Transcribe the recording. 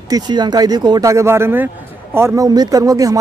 इतनी अच्छी जानकारी दी कुबोटा के बारे में, और मैं उम्मीद करूंगा कि हमारे।